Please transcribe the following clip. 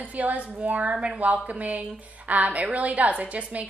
Feel as warm and welcoming. It really does. It just makes